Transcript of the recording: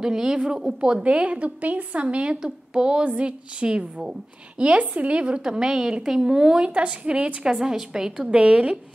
Do livro O Poder do Pensamento Positivo. E esse livro também, ele tem muitas críticas a respeito dele.